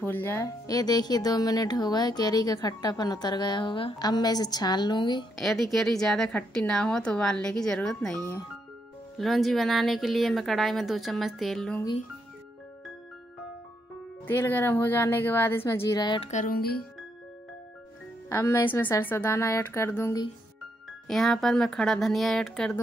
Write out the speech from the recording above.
फूल जाए। ये देखिए 2 मिनट हो गए, कैरी का खट्टापन उतर गया होगा। अब मैं इसे छान लूँगी। यदि कैरी ज़्यादा खट्टी ना हो तो उबालने की ज़रूरत नहीं है। लौंजी बनाने के लिए मैं कढ़ाई में 2 चम्मच तेल लूँगी। तेल गर्म हो जाने के बाद इसमें जीरा ऐड करूँगी। अब मैं इसमें सरसों दाना ऐड कर दूँगी। यहाँ पर मैं खड़ा धनिया ऐड कर दूँगी।